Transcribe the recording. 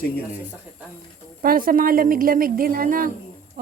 Yun eh. Para sa mga lamig-lamig din, ano.